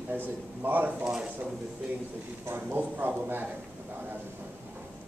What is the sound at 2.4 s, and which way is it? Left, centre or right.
Speech, right.